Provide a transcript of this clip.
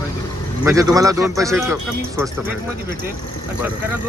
म्हणजे तुम्हाला दोन पैसे कमी स्वस्त मिळतील. रेटमध्ये भेटेल आणि शेतकऱ्याला.